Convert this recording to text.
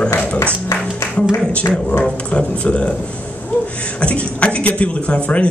Happens. All right, yeah, we're all clapping for that. I think I could get people to clap for anything.